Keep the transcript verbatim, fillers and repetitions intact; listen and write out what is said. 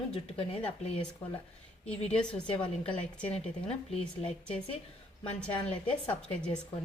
జుట్టుకు అనేది అప్లై చేసుకోవాలి. ఈ వీడియో చూసే వాళ్ళు ఇంకా లైక్ చేయనట్టయితే కనుక ప్లీజ్ లైక్ చేసి మన ఛానల్ అయితే సబ్స్క్రైబ్ చేసుకోండి.